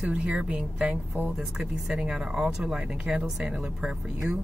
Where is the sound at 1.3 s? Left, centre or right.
Centre.